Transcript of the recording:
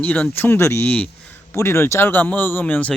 이런 충들이 뿌리를 잘라 먹으면서.